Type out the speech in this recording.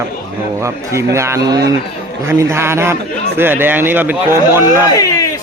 โอ้ครับทีมงาน รามอินทรานะครับ เสื้อแดงนี่ก็เป็นโกมลครับ